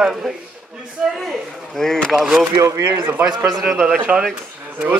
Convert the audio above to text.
You said it! Hey, we got Roby over here. He's the vice president of electronics. Say what's